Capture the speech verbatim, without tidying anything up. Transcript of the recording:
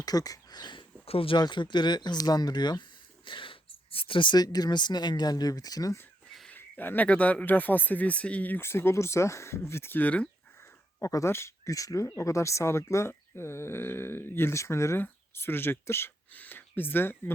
Kök, kılcal kökleri hızlandırıyor. Strese girmesini engelliyor bitkinin. Yani ne kadar refah seviyesi iyi yüksek olursa bitkilerin o kadar güçlü, o kadar sağlıklı e, gelişmeleri sürecektir. Biz de